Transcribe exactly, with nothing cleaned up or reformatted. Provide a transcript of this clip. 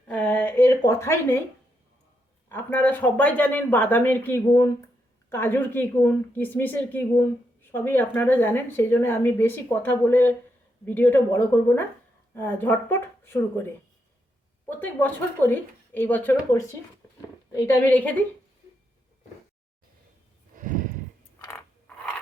এর কথাই নেই। আপনারা সবাই জানেন বাদামের কী গুণ, কাজুর কী গুণ, কিশমিশের কী গুণ, সবই আপনারা জানেন। সেই জন্য আমি বেশি কথা বলে ভিডিওটা বড় করব না, ঝটপট শুরু করি। প্রত্যেক বছর করি, এই বছরও করছি। তো এটা আমি রেখে দিই।